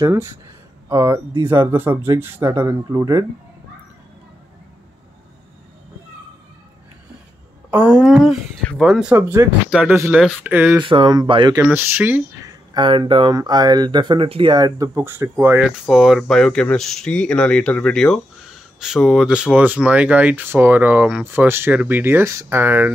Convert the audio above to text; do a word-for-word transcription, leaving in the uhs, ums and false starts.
Uh, these are the subjects that are included. Um, one subject that is left is, um, biochemistry, and, um, I'll definitely add the books required for biochemistry in a later video. So this was my guide for, um, first year B D S, and